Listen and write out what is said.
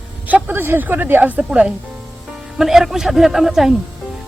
সবকিছু শেষ করে দিয়ে আসতে পুরাই। মানে এরকম স্বাধীনতা আমরা চাইনি।